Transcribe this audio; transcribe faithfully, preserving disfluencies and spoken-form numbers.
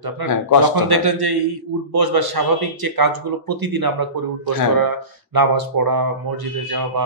আপনার হ্যাঁ, কষ্ট হয়। যখন দেখলেন যে এই উঠবস বা স্বাভাবিক যে কাজগুলো প্রতিদিন আমরা করি, উঠবস হ্যাঁ। করা, নামাজ পড়া, মসজিদে যাওয়া বা।